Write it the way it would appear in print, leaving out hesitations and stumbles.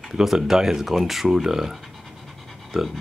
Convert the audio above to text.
Because the dye has gone through the